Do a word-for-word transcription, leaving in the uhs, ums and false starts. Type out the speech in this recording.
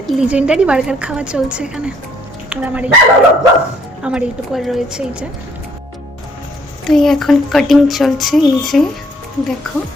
Legendary burger খাওয়া চলছে এখানে। আর আমার এই আমার এইটুকু আর রয়েছে, এই যে। তো এই এখন কাটিং চলছে, এই যে দেখো।